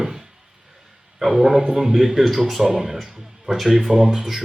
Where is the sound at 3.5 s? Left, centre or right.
Centre.